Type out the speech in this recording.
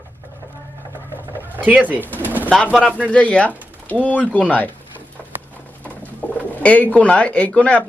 ঠিক আছে। তারপর আপনার যাইয়া ওই কোনায়, এই কোনায়।